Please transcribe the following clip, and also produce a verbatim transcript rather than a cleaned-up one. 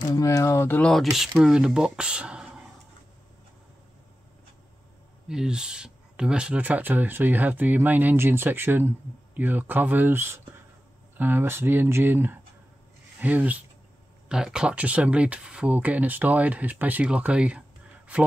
And now the largest sprue in the box is the rest of the tractor. So you have the main engine section, your covers, uh, rest of the engine. Here's that clutch assembly for getting it started. It's basically like a